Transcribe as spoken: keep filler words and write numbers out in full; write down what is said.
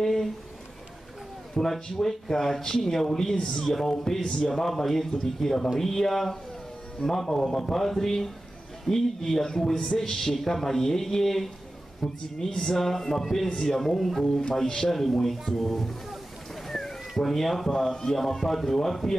Tunajiweka chini ya ulinzi ya maombezi ya mama yetu Bikira Maria, mama wa mapadri, ili atuwezeshe kama yeye kutimiza mapenzi ya Mungu maishani mwetu. Kwa niaba ya mapadri wapya.